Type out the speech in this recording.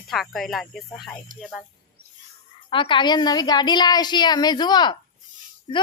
થાકય લાગે છે. હાય બાલ. હા, કાવ્યા નવી ગાડી લાવે છીએ અમે, જુઓ.